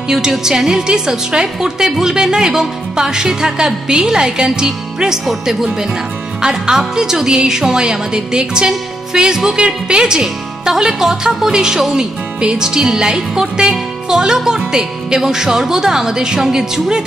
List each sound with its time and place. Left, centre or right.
0.1 s speech: centre
5.2 s speech: centre